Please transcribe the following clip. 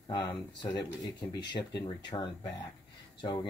so that it can be shipped and returned back. So we're